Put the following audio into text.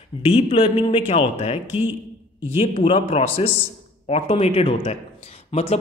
Deep learning में क्या होता है कि ये पूरा प्रोसेस ऑटोमेटेड होता है, मतलब।